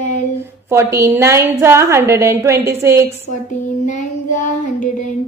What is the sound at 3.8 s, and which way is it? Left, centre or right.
Child singing, left.